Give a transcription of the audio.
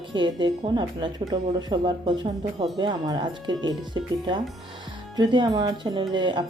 খেয়ে দেখুন, আপনারা ছোটো বড় সবার পছন্দ হবে আমার আজকের এই রেসিপিটা। যদি আমার চ্যানেলে।